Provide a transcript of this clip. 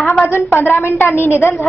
6 वाजून 15 मिनिटांनी निधन झाले.